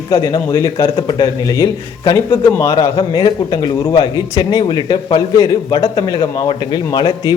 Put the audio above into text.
இருக்காது என முதலில் கருதப்பட்ட நிலையில் கணிப்புக்கு மாறாக மேகக்கூட்டங்கள் உருவாகி சென்னை உள்ளிட்ட பல்வேறு வட தமிழக மாவட்டங்களில் மழை.